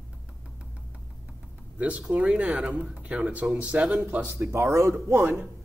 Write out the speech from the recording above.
This chlorine atom, count its own 7 plus the borrowed 1,